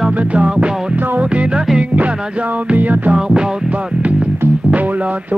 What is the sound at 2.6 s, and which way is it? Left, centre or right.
Speech, right.